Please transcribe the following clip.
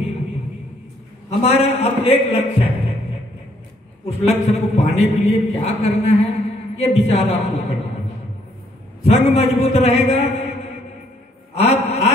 हमारा अब एक लक्ष्य है, उस लक्ष्य को पाने के लिए क्या करना है ये विचार आपको करना है। संघ मजबूत रहेगा। आप।